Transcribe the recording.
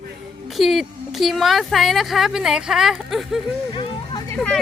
ขี่มอไซค์นะคะ ไปไหนคะ